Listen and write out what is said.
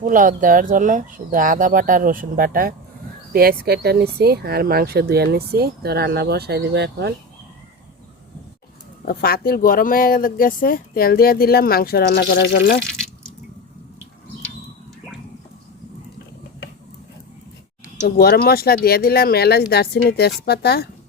পোলাও দেওয়ার জন্য শুধু আদা বাটা, রসুন বাটা, পেঁয়াজ কেটে নিছি আর মাংস ধুয়ে নিছি। তো রান্না বসাই দিব এখন। ফাতিল গরম হয়ে গেছে, তেল দিয়ে দিলাম মাংস রান্না করার জন্য। তো গরম মশলা দিয়ে দিলাম, এলাচ, দারচিনি, তেজপাতা।